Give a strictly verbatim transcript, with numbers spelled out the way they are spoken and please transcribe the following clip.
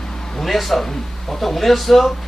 운에서 운, 보통 운에서.